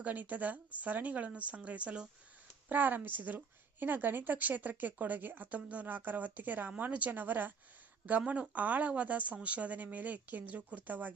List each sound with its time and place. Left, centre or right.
0.0 s a woman's voice: right